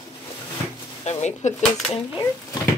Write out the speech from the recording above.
Let me put this in here.